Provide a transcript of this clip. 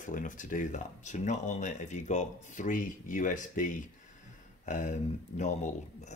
Enough to do that. So not only have you got three USB normal